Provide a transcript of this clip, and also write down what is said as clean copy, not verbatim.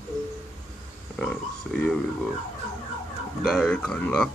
Right, so here we go. Direct unlock.